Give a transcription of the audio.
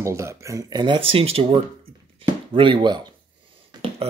Up, and that seems to work really well.